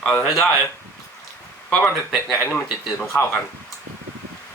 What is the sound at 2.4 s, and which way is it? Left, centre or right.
Speech, left.